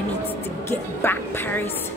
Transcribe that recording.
Need to get back Paris.